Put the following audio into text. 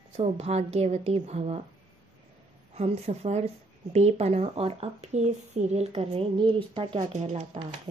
सौभाग्यवती भवा, हम सफ़र, बेपनाह और अब ये सीरियल कर रहे हैं ये रिश्ता क्या कहलाता है।